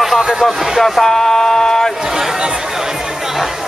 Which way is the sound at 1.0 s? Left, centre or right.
Centre.